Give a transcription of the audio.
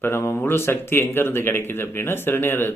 இப்போ நம்ம முழு சக்தி எங்கேருந்து கிடைக்குது அப்படின்னா சிறுநீரக.